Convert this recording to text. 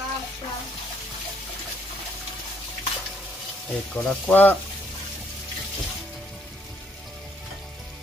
Eccola qua.